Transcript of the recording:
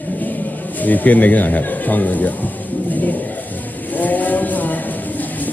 ดีขึ้นในขนาดครับช่องเยอะ ไหนดิ